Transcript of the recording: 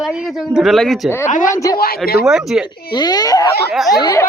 দুটো লাগিয়েছে। ডুবাইছে।